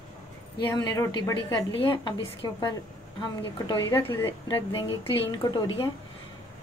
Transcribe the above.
ये हमने रोटी बड़ी कर ली है। अब इसके ऊपर हम ये कटोरी रख देंगे, क्लीन कटोरी है।